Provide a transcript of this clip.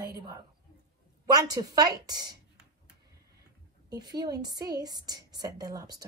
Ladybug. "Want to fight?" "If you insist," said the lobster.